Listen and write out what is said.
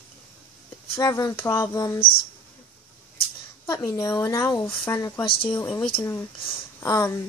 If you're having problems, let me know, and I will friend request you, and we can